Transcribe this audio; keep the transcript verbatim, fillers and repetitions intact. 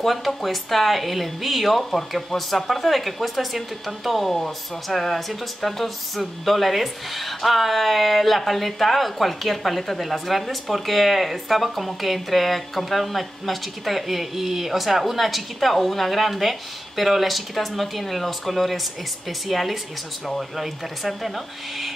Cuánto cuesta el envío, porque pues aparte de que cuesta ciento y tantos, o sea, cientos y tantos dólares uh, la paleta, cualquier paleta de las grandes, porque estaba como que entre comprar una más chiquita y, y o sea, una chiquita o una grande, pero las chiquitas no tienen los colores especiales y eso es lo, lo interesante, ¿no?